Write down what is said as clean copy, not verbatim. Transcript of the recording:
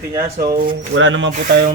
Niya. So, wala naman po tayong